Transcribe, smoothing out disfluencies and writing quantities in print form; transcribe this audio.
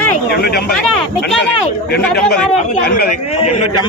850, 50, 850, 50, 850.